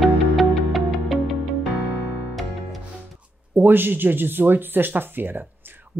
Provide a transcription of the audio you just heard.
Hoje, dia 18, sexta-feira.